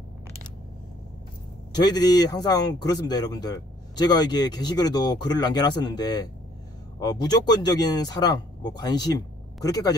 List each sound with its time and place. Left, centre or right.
1.8 s speech: centre